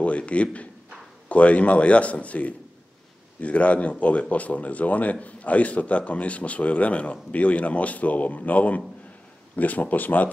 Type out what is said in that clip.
Ovoj ekipi koja je imala jasan cilj izgradnju ove poslovne zone, a isto tako mi smo svojevremeno bili i na mostu ovom novom, gdje smo posmatrali.